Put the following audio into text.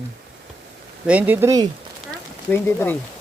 23. 23.